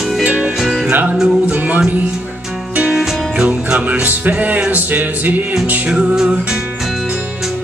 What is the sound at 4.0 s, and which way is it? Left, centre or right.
Music, right.